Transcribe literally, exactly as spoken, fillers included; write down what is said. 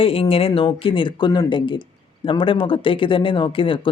ഇങ്ങനെ നോക്കി നിൽക്കുന്നുണ്ടെങ്കിൽ, നമ്മുടെ മുഖത്തേക്ക് തന്നെ നോക്കി നിൽക്കുന്നു.